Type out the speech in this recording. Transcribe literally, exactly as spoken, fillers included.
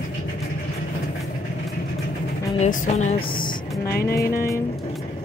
And this one is nine ninety-nine.